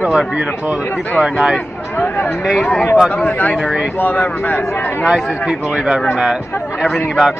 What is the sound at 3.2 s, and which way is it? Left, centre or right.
Speech, left.